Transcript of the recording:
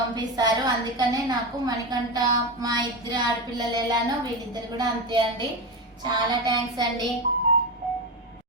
పంపిస్తారు. అందుకనే నాకు మణికంఠ మా ఇద్దరు ఆడపిల్లలు ఎలానో వీళ్ళిద్దరు కూడా అంతే అండి. చాలా thanks అండి.